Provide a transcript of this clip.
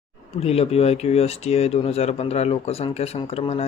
पुढील PYQ STI 2015 लोकसंख्या संक्रमण.